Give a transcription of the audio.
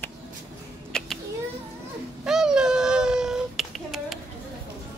Hello.